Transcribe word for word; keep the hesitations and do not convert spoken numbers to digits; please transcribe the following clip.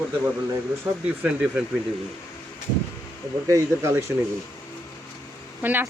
করতে পারবেন না, এগুলো সব different different print এগুলো। এবারকার ঈদের কালেকশন এগুলো। মানে।